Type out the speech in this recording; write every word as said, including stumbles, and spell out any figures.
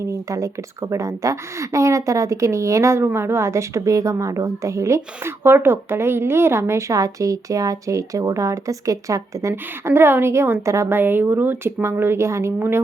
ನೀನು ತಲೆ ಕೆಡಿಸ್ಕೋಬೇಡ ಅಂತ. ನಯನ ಥರ ಅದಕ್ಕೆ ನೀ ಏನಾದರೂ ಮಾಡು, ಆದಷ್ಟು ಬೇಗ ಮಾಡು ಅಂತ ಹೇಳಿ ಹೊರಟು ಹೋಗ್ತಾಳೆ. ಇಲ್ಲಿ ರಮೇಶ್ ಆಚೆ ಈಚೆ ಆಚೆ ಈಚೆ ಓಡಾಡ್ತಾ ಸ್ಕೆಚ್ ಹಾಕ್ತಿದ್ದಾನೆ. ಅಂದರೆ ಅವನಿಗೆ ಒಂಥರ ಭಯ, ಇವರು ಚಿಕ್ಕಮಂಗ್ಳೂರಿಗೆ ಹನಿಮೂನೇ.